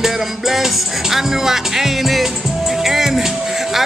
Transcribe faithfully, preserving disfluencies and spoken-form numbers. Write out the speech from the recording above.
That I'm blessed. I know I ain't it. And I.